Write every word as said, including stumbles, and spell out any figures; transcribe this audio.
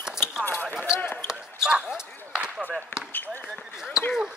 My bad.